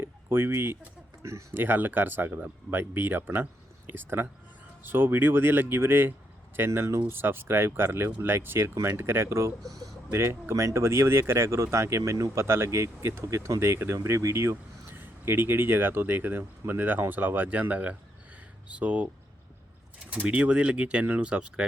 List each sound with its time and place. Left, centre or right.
0.0 s a sound: right
1.2 s speech: right; by 19.0 s centre
20.1 s speech: centre